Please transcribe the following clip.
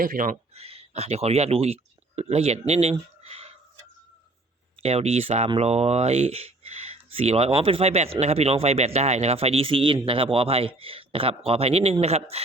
พี่น้อง อ่ะเดี๋ยวขออนุญาตดูอีกละเอียดนิดนึง LD 300 400อ๋อเป็นไฟแบตนะครับ พี่น้องไฟแบตได้นะครับ ไฟ DC in นะครับขออภัยนะครับขออภัยนิดนึงนะครับ